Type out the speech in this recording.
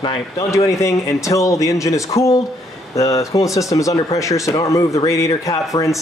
Night. Don't do anything until the engine is cooled. The coolant system is under pressure, so don't remove the radiator cap, for instance.